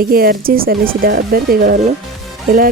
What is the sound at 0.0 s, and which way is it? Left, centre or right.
Speech, right.